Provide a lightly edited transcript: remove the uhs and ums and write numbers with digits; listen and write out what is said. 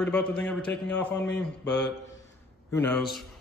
About the thing ever taking off on me, but who knows.